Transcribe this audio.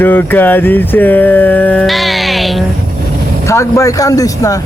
ধোকা দিছে। থাক ভাই, কান্দিস না।